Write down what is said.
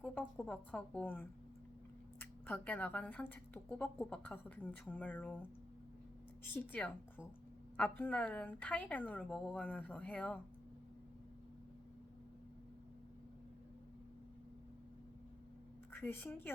꼬박꼬박 하고 밖에 나가는 산책도 꼬박꼬박 하거든요. 정말로 쉬지 않고. 아픈 날은 타이레놀을 먹어가면서 해요. 그게 신기하다.